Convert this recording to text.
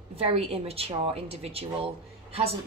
Very immature individual, hasn't